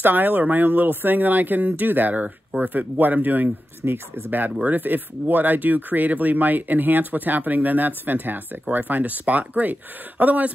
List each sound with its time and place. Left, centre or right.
0.0 s speech: right